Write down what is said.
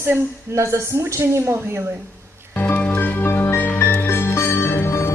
На засмучені могили.